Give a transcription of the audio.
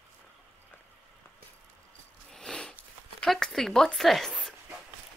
Trixie, what's this?